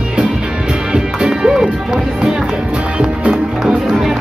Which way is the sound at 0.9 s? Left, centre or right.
Centre.